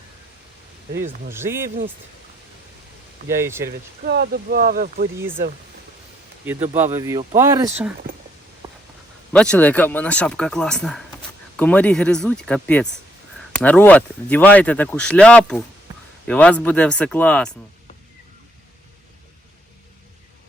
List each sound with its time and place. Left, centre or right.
1.3 s speech: centre
3.2 s speech: centre
3.7 s speech: right
6.4 s speech: centre
8.6 s a sound: centre
9.3 s speech: centre